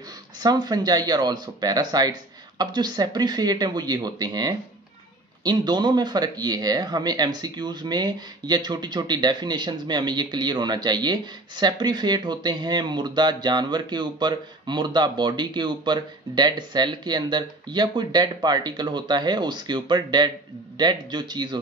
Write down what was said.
Some fungi are also parasites. अब जो सेप्रिफेट हैं वो ये होते हैं, इन दोनों में फ़र्क ये है, हमें एमसीक्यूज़ में या छोटी छोटी डेफिनेशंस में हमें ये क्लियर होना चाहिए। सेप्रिफेट होते हैं मुर्दा जानवर के ऊपर, मुर्दा बॉडी के ऊपर, डेड सेल के अंदर, या कोई डेड पार्टिकल होता है उसके ऊपर, डेड जो चीज़।